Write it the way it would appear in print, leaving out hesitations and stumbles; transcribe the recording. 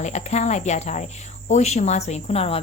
လည်းအခန်းလိုက်ပြထားတယ်။ အိုးရှင်မဆိုရင်ခုနကတော့။